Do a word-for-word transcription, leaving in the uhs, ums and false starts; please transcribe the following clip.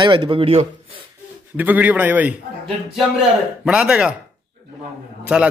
भाई दीपक वीडियो, दीपक वीडियो बनाई भाई, बना देगा। चला।